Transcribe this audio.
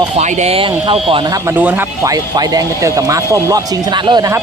ควายแดงเข้าก่อนนะครับ มาดูนะครับควายแดงจะเจอกับม้าส้มรอบชิงชนะเลิศนะครับ